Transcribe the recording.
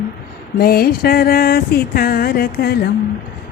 మేషరాశి తారకలం.